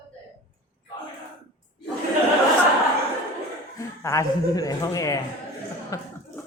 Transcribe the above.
ร้อนไหมครับ อาร์ตอยู่ในห้องแอร์